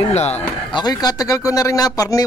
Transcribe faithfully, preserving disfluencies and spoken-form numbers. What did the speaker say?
Yun lang. Ako'y katagal ko na rin naparni.